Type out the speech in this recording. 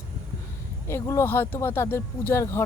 এগুলো হয়তোবা তাদের পূজার ঘর।